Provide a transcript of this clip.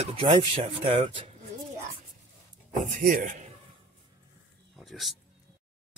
The drive shaft out of here. I'll just.